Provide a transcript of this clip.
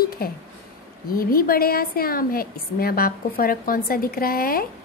है। ये भी बड़े आ से आम है। इसमें अब आपको फर्क कौन सा दिख रहा है?